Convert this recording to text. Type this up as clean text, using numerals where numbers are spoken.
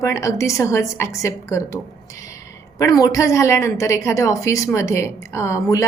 अगदी सहज ॲक्सेप्ट करतो. पण मोठं झाल्यानंतर एखाद्या ऑफिसमध्ये मुला.